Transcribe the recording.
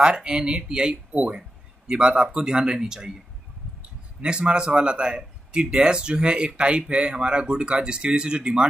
ये बात आपको ध्यान रहनी चाहिए। नेक्स्ट हमारा सवाल आता है कि डैश जो है एक टाइप है हमारा गुड का, जिसकी वजह से जो डिमांड।